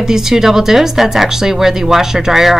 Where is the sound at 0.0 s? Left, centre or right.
Centre.